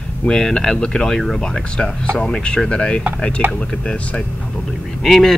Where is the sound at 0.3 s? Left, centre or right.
Centre.